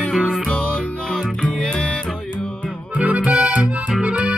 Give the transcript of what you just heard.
Gustos no quiero yo.